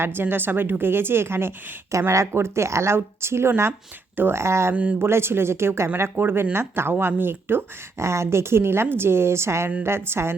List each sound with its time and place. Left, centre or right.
0.0 s speech: right
1.9 s a woman's voice: right
4.7 s speech: right
4.9 s a woman's voice: right
7.9 s a woman's voice: right